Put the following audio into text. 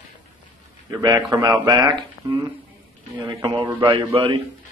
You're back from out back? Hmm? You gonna come over by your buddy?